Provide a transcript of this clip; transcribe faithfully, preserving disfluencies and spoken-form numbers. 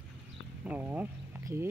Ó, que